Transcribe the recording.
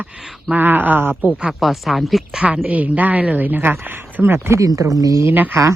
มาปลูกผักปลอดสารพริกทานเองได้เลยนะคะสำหรับที่ดินตรงนี้นะคะ